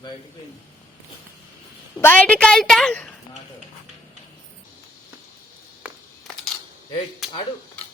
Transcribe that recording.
బయటకు వెళ్తా. ఆడు.